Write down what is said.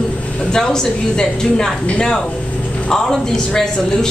Those of you that do not know, all of these resolutions.